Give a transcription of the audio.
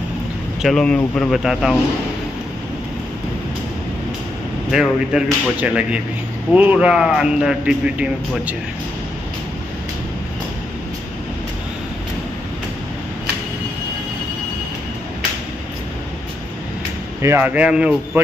चलो मैं ऊपर बताता हूँ। देखो इधर भी पोछे लगे अभी, पूरा अंदर डीपीटी में पोछे। ये आ गया मैं ऊपर।